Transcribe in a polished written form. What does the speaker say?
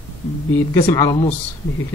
بيتقسم على النص.